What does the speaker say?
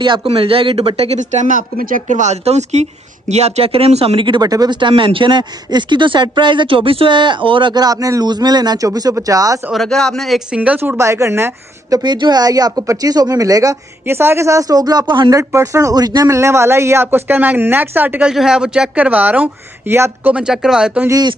ये आपको मिल जाएगी। दुपट्टे के इस टाइम मैं आपको चेक करवा देता हूँ इसकी। ये आप चेक करें, समरी की दुपट्टे पे इस टाइम मेंशन है। इसकी जो सेट प्राइस है 2400 है, और अगर आपने लूज में लेना है 2450, और अगर आपने एक single suit bye करना है तो फिर जो है ये आपको 2500 में मिलेगा। ये सारा के सारा स्टॉक जो आपको 100% ओरिजिनल मिलने वाला है। ये आपको इसका मैं नेक्स्ट आर्टिकल जो है वो चेक करवा रहा हूँ, ये आपको मैं चेक करवा देता हूँ जी।